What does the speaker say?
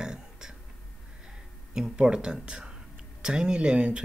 Important. Tiny 11.